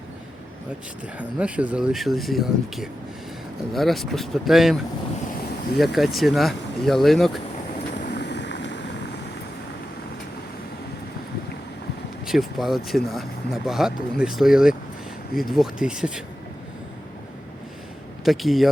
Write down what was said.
Бачите, а наші залишились ялинки. А зараз поспитаємо, яка ціна ялинок. Чи впала ціна набагато? Вони стояли від 2000. Такі.